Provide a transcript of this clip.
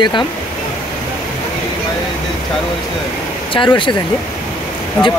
हे काम? माझ्या इथे 4 वर्ष झाली. 4 वर्ष झाली म्हणजे.